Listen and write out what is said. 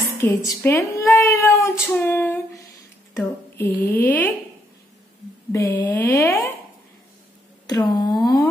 Sketch pen લઈ લઉં છું. તો 1, 2, 3.